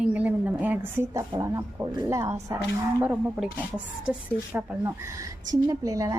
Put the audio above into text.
நீங்களும் இந்த எனக்கு சீத்தாப்பழம்னா கொள்ள ஆசை, ரொம்ப ரொம்ப பிடிக்கும். ஃபஸ்ட்டு சீத்தாப்பழம் சின்ன பிள்ளையிலலாம்.